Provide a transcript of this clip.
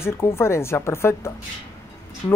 Circunferencia perfecta.